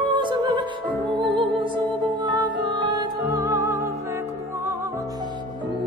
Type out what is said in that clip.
Rose au bois, vint avec moi.